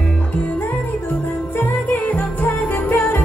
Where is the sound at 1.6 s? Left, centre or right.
Left.